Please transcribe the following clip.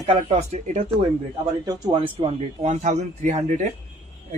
কালারটা আসছে, এটা হচ্ছে ওএম গ্রেড, আবার এটা হচ্ছে 1:1 গ্রেড, 1300-এর।